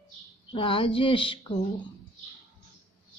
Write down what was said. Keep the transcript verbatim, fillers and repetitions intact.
రాజేష్కు.